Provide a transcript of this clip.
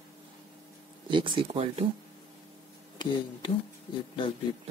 X equal to k into a plus b.